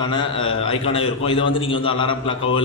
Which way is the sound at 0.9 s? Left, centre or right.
Centre.